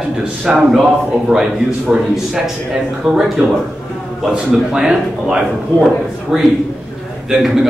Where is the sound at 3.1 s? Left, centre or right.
Centre.